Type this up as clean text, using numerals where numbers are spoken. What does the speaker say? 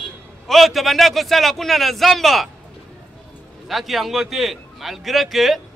Oyo tobandaki kosala kuna na zamba ezalaki yango te, malgré que.